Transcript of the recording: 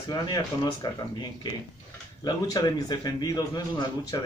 Ciudadanía conozca también que la lucha de mis defendidos no es una lucha.